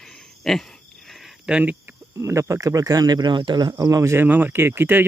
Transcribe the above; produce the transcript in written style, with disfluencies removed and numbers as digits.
Dan mendapat keberkahan daripada Allah Ta'ala. Allahumma shalli Muhammad. Okay, kita.